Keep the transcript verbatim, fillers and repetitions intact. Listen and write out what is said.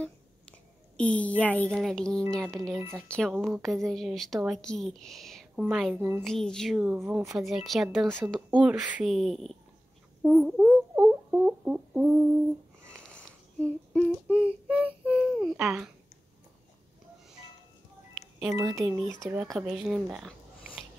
E aí, galerinha, beleza? Aqui é o Lucas, hoje eu estou aqui com mais um vídeo. Vamos fazer aqui a dança do Urf. Uh, uh, uh, uh, uh, uh. Uh, uh, uh, uh. Ah, é Murder Mystery, eu acabei de lembrar.